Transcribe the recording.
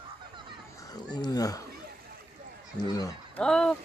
No. No. Oh.